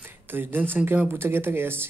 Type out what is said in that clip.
तो जनसंख्या में पूछा गया था कि SC।